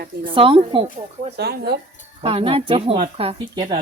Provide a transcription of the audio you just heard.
26 26 ค่ะ น่าจะ 6 ค่ะ ที่ 7